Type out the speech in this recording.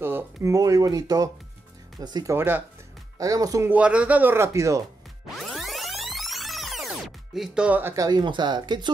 Todo muy bonito. Así que ahora hagamos un guardado rápido. Listo, acá vimos a Ketsui.